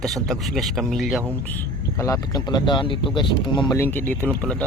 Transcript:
Santa Cruz guys, Camella Homes. Kalapit lang pala daan dito guys. Kung mamalengke dito lang pala daan.